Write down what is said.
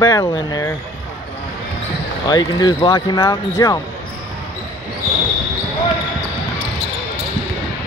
Battle in there. All you can do is block him out and jump.